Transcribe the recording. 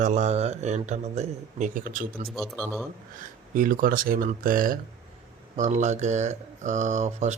ఎలాగా ఏంటన్నది మీకు ఇక్కడ చూపించబోతున్నాను. వీళ్ళు కూడా సేమ్ అంతే మనలాగే ఫస్ట్.